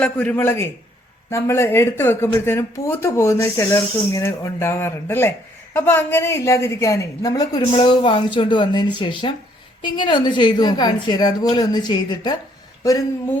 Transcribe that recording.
കുരുമുളകേ നമ്മൾ എടുത്തു വെക്കുമ്പോഴത്തേനും പൂത്തു പോകുന്നത് ചിലർക്കും ഇങ്ങനെ ഉണ്ടാവാറുണ്ട് അല്ലേ? അപ്പൊ അങ്ങനെ ഇല്ലാതിരിക്കാനേ നമ്മൾ കുരുമുളക് വാങ്ങിച്ചുകൊണ്ട് വന്നതിന് ശേഷം ഇങ്ങനെ ഒന്ന് ചെയ്തു കാണിച്ചു തരാം. അതുപോലെ ഒന്ന് ചെയ്തിട്ട് ഒരു